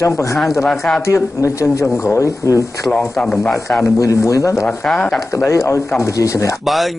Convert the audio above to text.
ចង់បង្ហាញតុលាការទៀតនៅចុងក្រោយគឺឆ្លងតាមដំណាក់កាលនីមួយៗហ្នឹងតុលាការកាត់ក្តីឲ្យកម្ពុជាឈ្នះ។ បើ។